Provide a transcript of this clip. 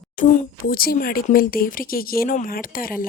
ಪೂಜೆ ಮಾಡಿದ್ಮೇಲೆ ದೇವ್ರಿಗೆ ಏನೋ ಮಾಡ್ತಾರಲ್ಲ.